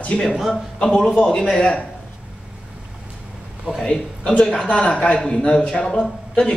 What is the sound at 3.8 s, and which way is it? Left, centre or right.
A man's voice, left.